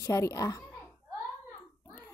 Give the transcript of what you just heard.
Syariah.